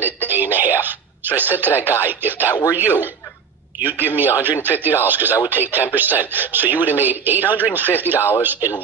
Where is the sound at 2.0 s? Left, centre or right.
Right.